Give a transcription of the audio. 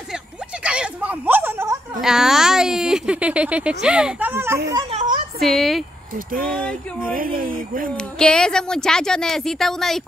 Puchica, es famoso nosotros. Ay. Estamos las tres nosotros. Sí. Usted, Ay, qué bonito. Que ese muchacho necesita una disculpa.